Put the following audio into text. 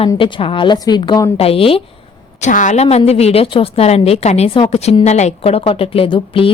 అంటే చాలా స్వీట్గా ఉంటాయి. చాలా మంది వీడియోస్ చూస్తున్నారండి, కనీసం ఒక చిన్న లైక్ కూడా కొట్టట్లేదు. ప్లీజ్.